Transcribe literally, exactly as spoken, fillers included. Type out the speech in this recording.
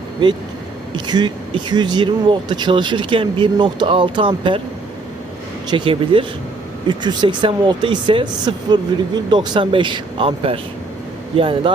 Ve iki yüz yirmi voltta çalışırken bir nokta altı amper çekebilir. üç yüz seksen voltta ise sıfır virgül doksan beş amper. Yani daha